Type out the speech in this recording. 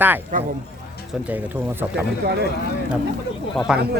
ใต้ ครับผม สนใจก็โทรมาสอบถาม ติดต่อเลย ครับพ่อพันธุ์